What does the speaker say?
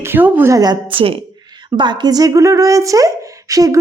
দেখেও বোঝা যাচ্ছে। বাকি যেগুলো রয়েছে সেগুলো।